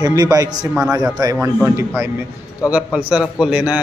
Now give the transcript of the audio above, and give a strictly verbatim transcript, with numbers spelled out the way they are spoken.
Family bike से माना जाता है one twenty five में। तो अगर पल्सर आपको लेना है।